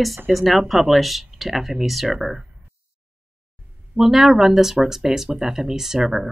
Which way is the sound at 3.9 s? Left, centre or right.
Centre.